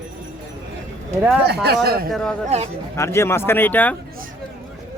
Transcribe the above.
এরা 12,000 13,000। আর যে মাঝখানে এটা?